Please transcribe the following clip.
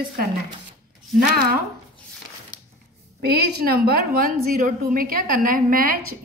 करना है। Now page number 102 में क्या करना है, मैच।